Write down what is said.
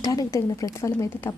కష్టానికి తగిన ప్రతిఫలం అయితే.